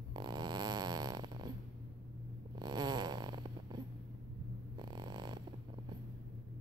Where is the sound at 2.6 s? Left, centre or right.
Centre.